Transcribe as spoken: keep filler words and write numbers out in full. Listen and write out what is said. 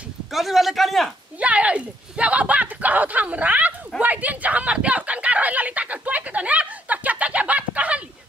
कथी वाले कनिया? या आइल एगो बात कहत हमरा, ओइ दिन जे हमर देव कनका रहे ललिता के टोक देने त कते के बात कहली।